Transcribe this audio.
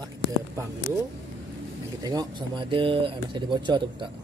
Kita pump dulu dan kita tengok sama ada masih ada bocor atau tak.